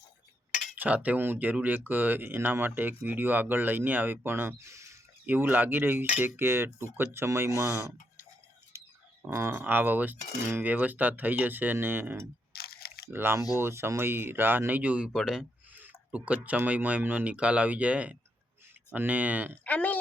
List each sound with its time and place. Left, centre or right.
0.8 s speech: right
4.5 s speech: right
5.2 s speech: right
7.5 s speech: right
8.7 s a sound: right
9.5 s speech: right
15.1 s a man's voice: centre
15.7 s a sound: right
16.1 s speech: right
19.6 s a sound: left